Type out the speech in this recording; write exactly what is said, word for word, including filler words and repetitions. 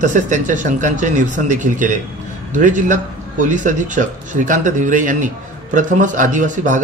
तसेच त्यांच्या शंकांचे निरसन देखील केले. धुळे जिल्हा पोलीस अधीक्षक श्रीकांत धिवरे यांनी प्रथमच आदिवासी भागात.